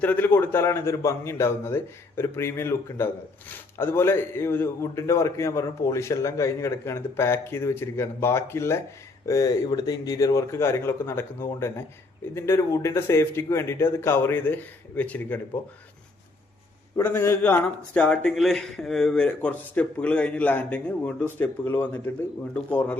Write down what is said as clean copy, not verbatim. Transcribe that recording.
ഇത്തരത്തിൽ കൊടുത്താലാണ് ഇതൊരു ഭംഗി ഉണ്ടാവുന്നത്, ഒരു പ്രീമിയം ലുക്ക് ഉണ്ടാവുന്നത്. അതുപോലെ വുഡിന്റെ വർക്ക് ഞാൻ പറഞ്ഞു, പോളിഷ് എല്ലാം കഴിഞ്ഞ് കിടക്കുകയാണ്. ഇത് പാക്ക് ചെയ്ത് വെച്ചിരിക്കുകയാണ്. ബാക്കിയുള്ള ഇവിടുത്തെ ഇന്റീരിയർ വർക്ക് കാര്യങ്ങളൊക്കെ നടക്കുന്നത് കൊണ്ട് തന്നെ ഇതിന്റെ ഒരു വുഡിന്റെ സേഫ്റ്റിക്ക് വേണ്ടിയിട്ട് അത് കവർ ചെയ്ത് വെച്ചിരിക്കുകയാണ്. ഇപ്പോൾ ഇവിടെ നിങ്ങൾക്ക് കാണാം, സ്റ്റാർട്ടിങ്ങിൽ കുറച്ച് സ്റ്റെപ്പുകൾ കഴിഞ്ഞ് ലാൻഡിങ്, വീണ്ടും സ്റ്റെപ്പുകൾ വന്നിട്ടുണ്ട്, വീണ്ടും കോർണർ.